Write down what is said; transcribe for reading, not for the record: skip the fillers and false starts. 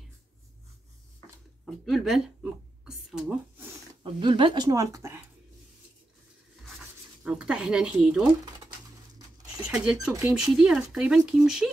ردوا البال مقص هو، ردوا البال اشنو غنقطع. غنقطع هنا نحيدو. شفتوا شحال ديال الثوب كيمشي ليا؟ راه تقريبا كيمشي.